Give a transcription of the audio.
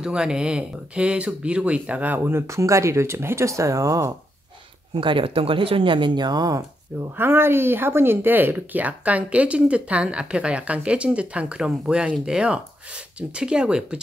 그동안에 계속 미루고 있다가 오늘 분갈이를 좀 해줬어요. 분갈이 어떤 걸 해줬냐면요. 요 항아리 화분인데 이렇게 약간 깨진 듯한, 앞에가 약간 깨진 듯한 그런 모양인데요. 좀 특이하고 예쁘죠?